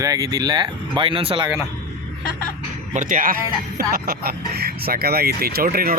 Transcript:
ಆಗಿದ್ದಿಲ್ಲ ಬಾ, ಇನ್ನೊಂದ್ಸಲ ಆಗೋಣ, ಬರ್ತೀಯಾ? ಸಕ್ಕದಾಗಿತ್ತು ಈ ಚೌಟ್ರಿ. ನೋಡ.